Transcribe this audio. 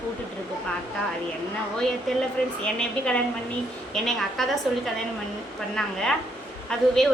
போட்டுட்ருக்கு பார்த்தா. அது என்னவோ தெரியல ஃப்ரெண்ட்ஸ். என்னை எப்படி கல்யாணம் பண்ணி, என்னை எங்கள் அக்கா தான் சொல்லி கல்யாணம் பண்ணாங்க. அதுவே.